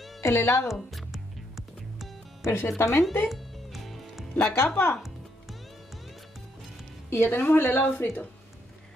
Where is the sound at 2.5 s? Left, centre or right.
Left.